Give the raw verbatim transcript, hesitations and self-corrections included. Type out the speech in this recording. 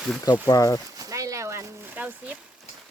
กินข้าวปลา ได้แล้วอันเก้าสิบ.